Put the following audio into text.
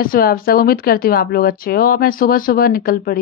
कैसे हो आप सब? उम्मीद करती हूँ आप लोग अच्छे हो। और मैं सुबह सुबह निकल पड़ी।